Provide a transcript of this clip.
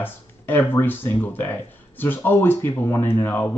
Every single day. So there's always people wanting to know,